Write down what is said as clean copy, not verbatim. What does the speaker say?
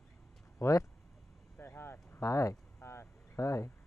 What? Say hi. Hi. Hi. Hi.